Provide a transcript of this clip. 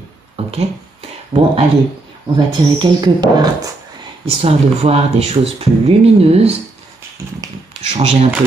Ok? Bon, allez, on va tirer quelques cartes, histoire de voir des choses plus lumineuses, changer un peu.